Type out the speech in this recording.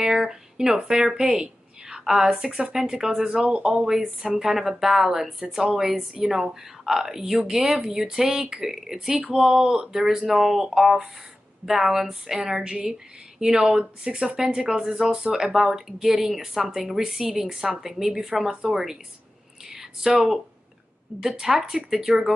Fair, you know, fair pay. Six of Pentacles is always some kind of a balance. It's always, you know, you give, you take, it's equal. There is no off balance energy. You know, Six of Pentacles is also about getting something, receiving something, maybe from authorities. So the tactic that you're